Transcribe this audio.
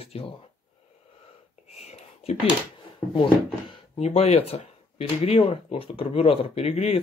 Сделано. Теперь можно не бояться перегрева, потому что карбюратор перегреет.